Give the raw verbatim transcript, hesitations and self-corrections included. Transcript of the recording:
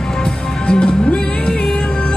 Do we